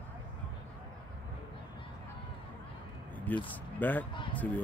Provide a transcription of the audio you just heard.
He gets back to the